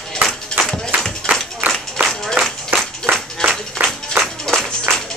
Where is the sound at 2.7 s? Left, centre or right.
Right.